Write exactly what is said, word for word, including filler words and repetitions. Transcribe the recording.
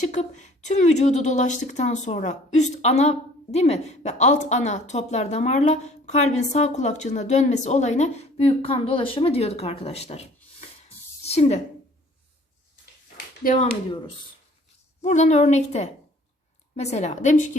Çıkıp tüm vücudu dolaştıktan sonra üst ana, değil mi? Ve alt ana toplar damarla kalbin sağ kulakçığına dönmesi olayına büyük kan dolaşımı diyorduk arkadaşlar. Şimdi devam ediyoruz. Buradan örnekte mesela demiş ki